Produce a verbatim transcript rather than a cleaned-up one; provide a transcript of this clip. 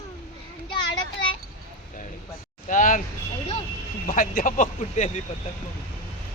म्हणजे अडकलाय. पतंग मांजा बघ कुठे आली पतंग बघ.